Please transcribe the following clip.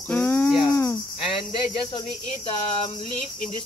Yeah. And they just only eat leaf in this.